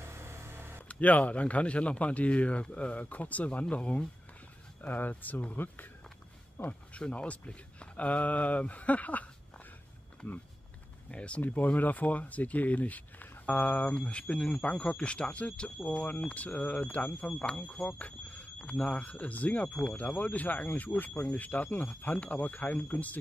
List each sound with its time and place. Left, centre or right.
0.0 s a sound: right
0.8 s speech: left
6.6 s speech: left
11.1 s speech: left
11.4 s speech: left